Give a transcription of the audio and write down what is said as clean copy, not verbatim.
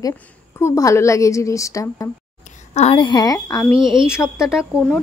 খুব ভালো লাগে জিনিসটা। আর হ্যাঁ, আমি এই সপ্তাহটা কোনো